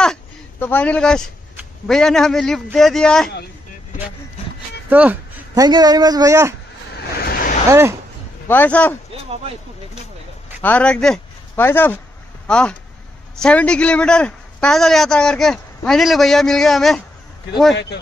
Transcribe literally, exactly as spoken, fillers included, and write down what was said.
तो final guys भैया ने हमें लिफ्ट दे दिया है, तो thank you very much भैया। अरे भाई साहब, हाँ रख दे भाई साहब। हाँ सेवेंटी किलोमीटर पैदल यात्रा करके फाइनली भैया मिल गए हमें। कोई।